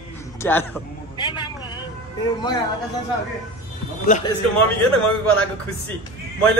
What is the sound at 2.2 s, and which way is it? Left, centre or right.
Speech, centre.